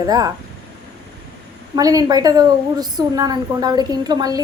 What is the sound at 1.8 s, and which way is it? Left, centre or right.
A woman's voice, centre.